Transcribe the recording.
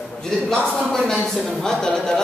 যদি +1.97 হয়, তাহলে তারা।